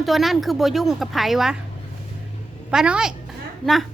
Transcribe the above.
ตัวนั้นคือบ่ยุ่งกับไผวะ ป้าน้อย นะ